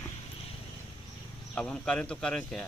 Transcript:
अब हम करें तो करें क्या?